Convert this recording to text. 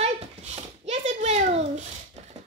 Yes, it will.